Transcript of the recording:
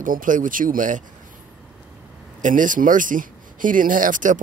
Gonna play with you, man. And this Mercy, he didn't have step.